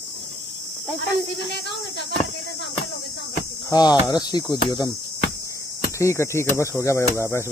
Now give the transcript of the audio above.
रस्सी भी लेकर आओगे, हाँ, रस्सी को दियो तुम। ठीक है, ठीक है, बस हो गया भाई, हो गया बस।